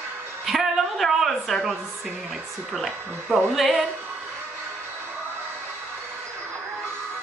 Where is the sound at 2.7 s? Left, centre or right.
Centre.